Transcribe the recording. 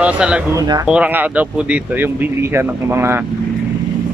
Rosa, Laguna. Mura nga daw po dito yung bilihan ng mga